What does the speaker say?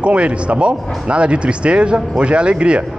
Com eles, tá bom? Nada de tristeza, hoje é alegria.